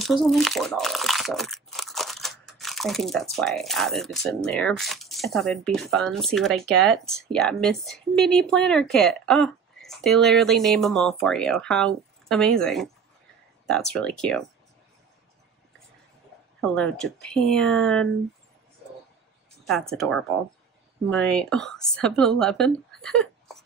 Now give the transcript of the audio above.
This was only $4, so I think that's why I added it in there. I thought it'd be fun, see what I get. Yeah, Miss Mini Planner Kit. Oh, they literally name them all for you. How amazing. That's really cute. Hello, Japan. That's adorable. My 7-Eleven.